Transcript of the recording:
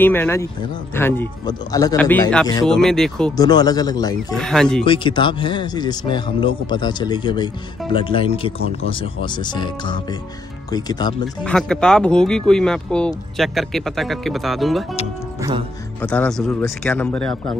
है ना जी। है ना? हाँ जी। मतलब अलग अलग लाइन के हैं अभी आप शो में देखो, दोनों अलग अलग लाइन के हैं। हाँ जी। कोई किताब है ऐसी जिसमें हम लोगों को पता चले कि भाई ब्लड लाइन के कौन कौन से हॉर्सेस है, कहाँ पे कोई किताब मिलती है? हाँ किताब होगी कोई, मैं आपको चेक करके पता करके बता दूंगा। हाँ बताना जरूर। वैसे क्या नंबर है आपका?